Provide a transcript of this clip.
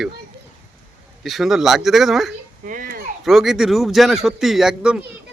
কি সুন্দর লাগছে দেখেছো মা? প্রকৃতির রূপ যেন সত্যি একদম।